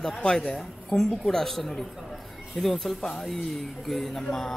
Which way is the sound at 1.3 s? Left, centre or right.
Centre.